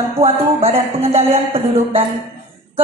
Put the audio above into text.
Puatu, Badan Pengendalian Penduduk dan